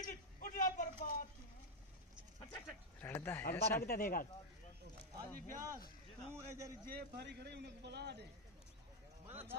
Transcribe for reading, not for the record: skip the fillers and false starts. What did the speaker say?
اٹھ برباد۔ رڑدا ہے۔ اکبر اڳتے تھی کر۔ حاجی فیاض، توں اے جیڑھی جیب بھری کھڑے، انہیں کوں بلا ݙے۔